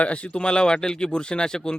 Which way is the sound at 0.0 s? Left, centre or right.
Left.